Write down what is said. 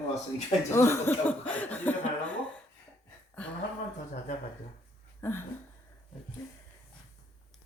왔으니까 이제 저거 타고 가야지. 집에 가려고? 오늘 하루만 더 자자 가자. 알지?